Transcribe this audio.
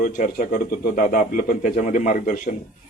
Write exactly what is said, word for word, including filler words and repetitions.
चर्चा करत होतो. दादा, आपलं पण त्याच्यामध्ये मार्गदर्शन.